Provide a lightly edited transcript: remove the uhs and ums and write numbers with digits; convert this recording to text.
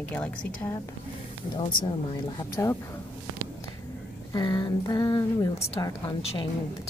Galaxy Tab and also my laptop. And then we'll start launching the